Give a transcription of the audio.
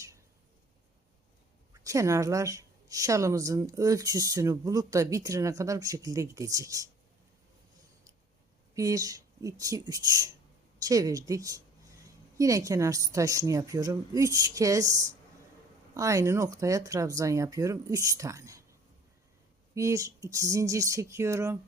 Kenarlar şalımızın ölçüsünü bulup da bitirene kadar bu şekilde gidecek. 1 2 3 çevirdik. Yine kenar taşını yapıyorum. 3 kez aynı noktaya trabzan yapıyorum. 3 tane. 1 2 zincir çekiyorum.